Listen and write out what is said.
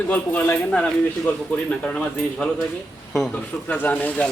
গল্প করা লাগে না, আর আমি বেশি গল্প করি না, কারণ আমার জিনিস ভালো থাকে, দর্শকরা জানে যে।